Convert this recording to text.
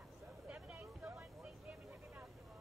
7A still won state championship in basketball.